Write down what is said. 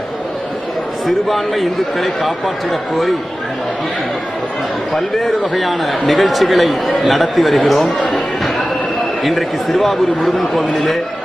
சிறுபான்மை இந்துக்களை காப்பாற்றிடக் கோரி பல்வேறு வகையான நிகழ்ச்சிகளை நடத்தி வருகிறோம். இன்றைக்கு சிறுவாபுரி முருகன் கோவிலிலே.